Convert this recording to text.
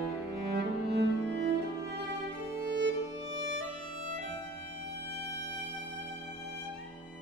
(no speech)